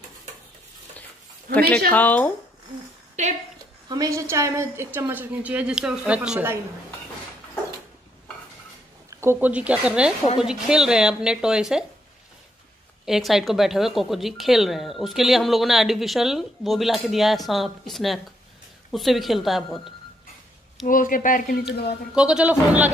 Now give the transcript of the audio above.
Cutlet खाओ। Tip, हमेशा चाय में एक चम्मच रखनी चाहिए जिससे उसके ऊपर मलाई ना। कोको जी क्या कर रहे हैं? कोको जी खेल रहे हैं अपने टॉय से। एक साइड को बैठे हुए कोको जी खेल रहे हैं। उसके लिए हम लोगों ने आर्टिफिशियल वो भी ला के दिया है, सांप स्नैक, उससे भी खेलता है बहुत। वो उसके पैर के नीचे दबा कर। कोको चलो फोन ला।